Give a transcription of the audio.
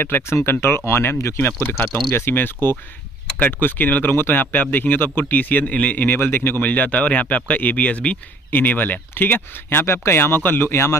Traction control on है, जो कि मैं आपको दिखाता हूँ। जैसे मैं इसको कट को इसके इनेबल करूँगा तो यहाँ पे आप देखेंगे तो आपको TCN enable देखने को मिल जाता है और यहाँ पे आपका ABS भी इनेबल है, ठीक है। यहाँ पे आपका यामाहा।